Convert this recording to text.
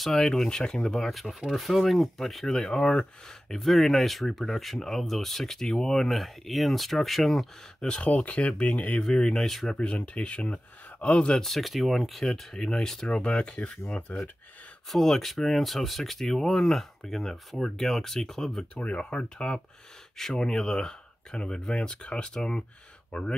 Side when checking the box before filming, but here they are. A very nice reproduction of those 61 instruction. This whole kit being a very nice representation of that 61 kit. A nice throwback if you want that full experience of 61. Begin that Ford Galaxie Club Victoria hardtop, showing you the kind of advanced custom or